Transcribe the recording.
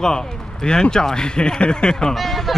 ကအရမ်းကြာရင်ဟုတ်လား။